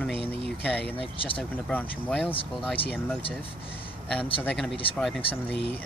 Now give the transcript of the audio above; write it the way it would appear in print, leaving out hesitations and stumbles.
In the UK, and they've just opened a branch in Wales called ITMotive. So they're going to be describing some of the